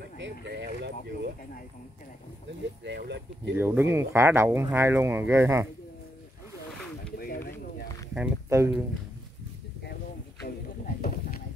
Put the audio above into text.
Diều đứng khỏa đầu ông hai luôn rồi, ghê ha. 2,4 m.